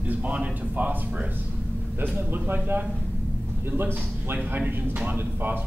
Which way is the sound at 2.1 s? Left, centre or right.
Right.